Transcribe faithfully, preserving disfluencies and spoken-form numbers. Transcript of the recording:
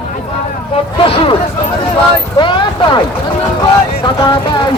পদ্মশীল। ও ভাই, দাদা ভাই।